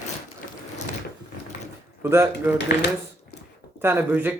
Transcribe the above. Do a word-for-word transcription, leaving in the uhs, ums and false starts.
Bu da gördüğünüz bir tane böcek.